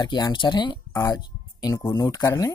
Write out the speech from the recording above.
के आंसर हैं, आज इनको नोट कर लें।